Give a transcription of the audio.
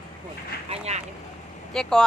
อาญาอยู่ เจ๊กอ